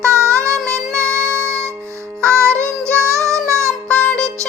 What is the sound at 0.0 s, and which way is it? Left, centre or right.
Music, right.